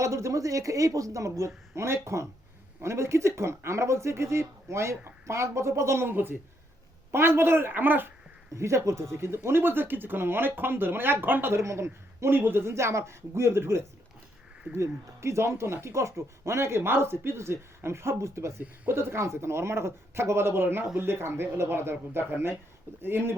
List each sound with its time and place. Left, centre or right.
0.0 s speech: right
8.5 s speech: right
11.5 s speech: right